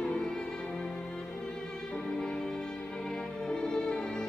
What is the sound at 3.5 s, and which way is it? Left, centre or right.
Music, centre.